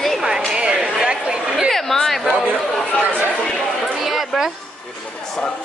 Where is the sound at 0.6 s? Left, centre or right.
Right.